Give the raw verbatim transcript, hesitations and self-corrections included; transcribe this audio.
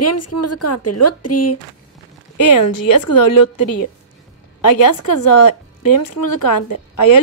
Бременские музыканты, лед три. Энджи, я сказала лед три. А я сказала бременские музыканты. А я.